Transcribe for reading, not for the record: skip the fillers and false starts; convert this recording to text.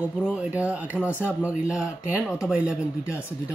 GoPro এটা এখন আছে আপনার 10 অথবা 11, দুইটা আছে, দুইটা।